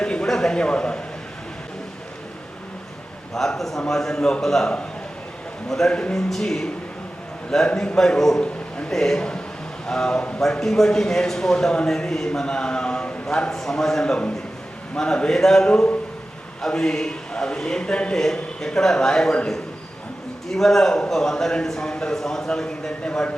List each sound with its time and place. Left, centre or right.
0.0 s a sound: centre
3.3 s a man's voice: centre
5.9 s speech: centre
6.1 s speech: centre
10.4 s speech: centre
20.5 s a man's voice: centre